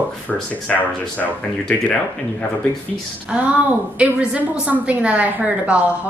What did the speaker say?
For 6 hours or so. And you dig it out and you have a big feast. Oh, it resembles something that I heard about.